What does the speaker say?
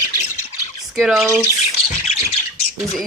Skittles. These are